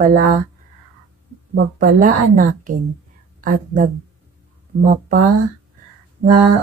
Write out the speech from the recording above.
Magpalaanakin at.